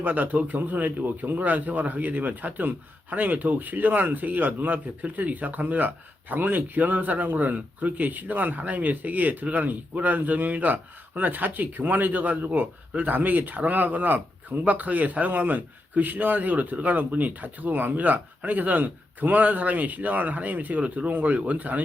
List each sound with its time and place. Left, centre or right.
0.0 s a man's voice: right